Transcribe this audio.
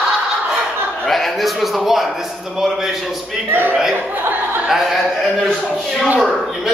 Right? And this was the one. This is the motivational speaker, right? And there's humor. You